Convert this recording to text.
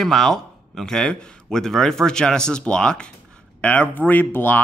Out, okay, with the very first Genesis block. Every block.